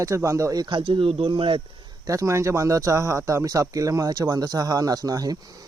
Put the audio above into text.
बांधावर एक खालचे जो दोन मळे आहेत त्याच मळ्यांच्या बांधाचा हा आता आम्ही साफ केलेल्या मळ्याच्या बांधाचा हा नाचणा आहे.